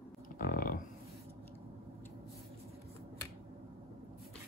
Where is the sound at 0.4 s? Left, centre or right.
Left.